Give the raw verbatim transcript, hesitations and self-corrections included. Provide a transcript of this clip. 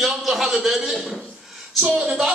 Young to have a baby. So the Bible.